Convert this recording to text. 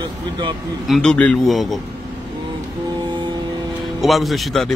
Pridan anpil. M double l pou ou ankò. Ou pa bezwen chita.